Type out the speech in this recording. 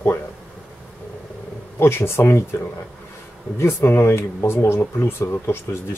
Очень сомнительное. Единственный, возможно, плюс — это то, что здесь